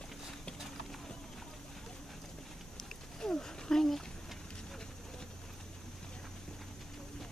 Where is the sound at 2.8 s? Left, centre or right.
Centre.